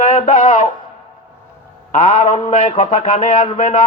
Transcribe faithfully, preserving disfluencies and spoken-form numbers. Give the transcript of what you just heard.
দাও, আর অন্যায় কথা কানে আসবে না।